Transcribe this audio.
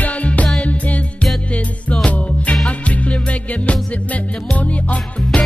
Time is getting slow. I strictly reggae music, make the money off the floor.